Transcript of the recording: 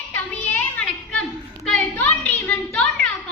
தமிழே வணக்கம். கல் தோன்றி மண் தோன்றா.